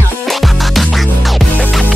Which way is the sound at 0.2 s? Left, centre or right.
Centre.